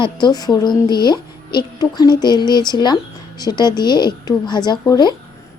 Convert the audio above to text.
তো ফোড়ন দিয়ে একটুখানি তেল দিয়েছিলাম, সেটা দিয়ে একটু ভাজা করে।